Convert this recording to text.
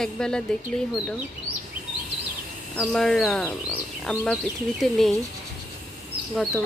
একবেলা দেখলেই হলো। আমার আম্মা পৃথিবীতে নেই, গত।